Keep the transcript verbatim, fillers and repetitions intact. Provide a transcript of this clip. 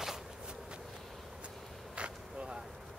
A little high.